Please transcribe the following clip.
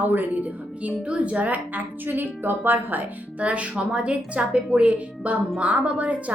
আউড়ে দিতে হবে। কিন্তু যারা অ্যাকচুয়ালি টপার হয়, তারা সমাজের চাপে পড়ে বা মা বাবার